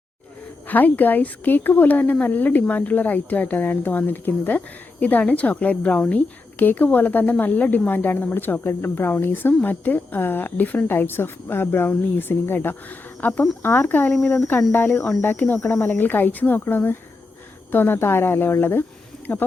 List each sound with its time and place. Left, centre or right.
0.7 s speech: left
19.3 s speech: left